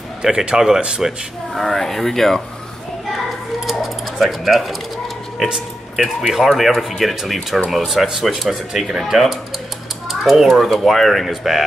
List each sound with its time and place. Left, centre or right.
0.2 s a man's voice: centre
0.7 s speech: right
1.5 s speech: centre
3.6 s a sound: centre
5.9 s speech: centre